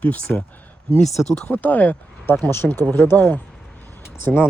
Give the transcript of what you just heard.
Все. Місця тут хватає. Так машинка виглядає. Ціна.